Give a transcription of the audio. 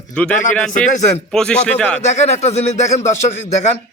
দুধের গ্যারান্টি দেখছেন? কত 25 লিটার। করে দেখেন একটা জিনিস দেখেন দর্শক দেখান।